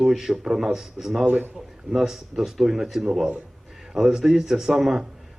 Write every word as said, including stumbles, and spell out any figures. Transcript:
Щоб про нас знали, нас достойно цінували. Але, здається, сама